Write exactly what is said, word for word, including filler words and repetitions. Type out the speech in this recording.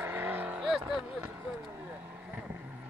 Este es nuestro pueblo, viejo.